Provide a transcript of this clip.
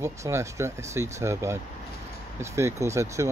Vauxhall Astra SE Turbo. This vehicle's had